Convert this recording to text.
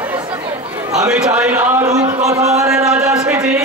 আমি চাই না রূপকথার রাজা সেজে।